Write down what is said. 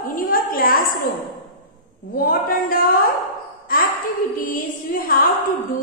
In your classroom, what and all activities you have to do?